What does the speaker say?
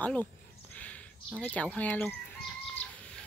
Luôn. Cái chậu hoa luôn.